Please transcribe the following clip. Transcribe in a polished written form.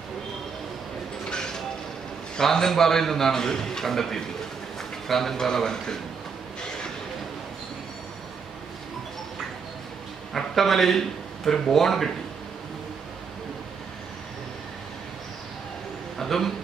കാന്തൻപാറയിൽ നിന്നാണത് കണ്ടെത്തിയിട്ടുള്ളത്. കാന്തൻപാറ വനത്തിൽ നിന്ന്. അട്ടമലയിൽ ഒരു ബോൺ കിട്ടി. അതും